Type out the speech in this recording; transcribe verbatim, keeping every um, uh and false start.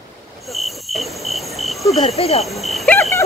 तू घर पे जा अपना।